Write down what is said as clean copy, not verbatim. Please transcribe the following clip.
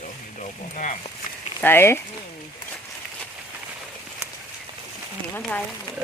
ดอกนี้ดอกบ่งาม ใส่ นี่มาไทย